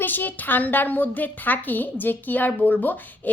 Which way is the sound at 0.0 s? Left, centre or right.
Left.